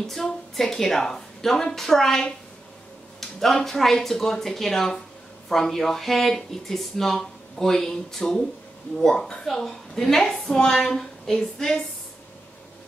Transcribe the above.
To take it off. Don't try to go take it off from your head. It is not going to work. So the next one is this.